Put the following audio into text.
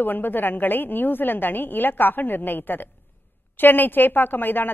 9 ரன்களை நியூசிலாந்து அணி இலக்காக நிர்ணயித்தது. சென்னை சேப்பாக்கம் மைதான.